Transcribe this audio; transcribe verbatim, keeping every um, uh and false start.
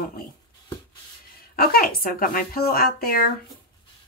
Won't we? Okay, so I've got my pillow out there.